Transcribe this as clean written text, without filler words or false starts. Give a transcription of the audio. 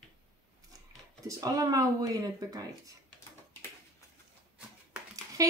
Het is allemaal hoe je het bekijkt. Geen